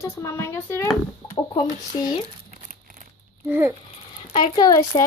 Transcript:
Tamamen gösteriyorum o komik şeyi. Arkadaşlar.